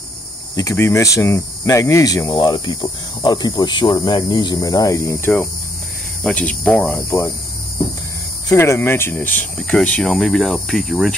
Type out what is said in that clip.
You could be missing magnesium. A lot of people are short of magnesium and iodine too. Not just boron, but I figured I'd mention this because, you know, maybe that'll pique your interest.